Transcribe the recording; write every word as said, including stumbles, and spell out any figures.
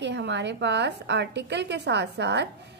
कि हमारे पास आर्टिकल के साथ साथ।